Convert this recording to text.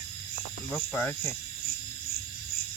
બપ્પા છે.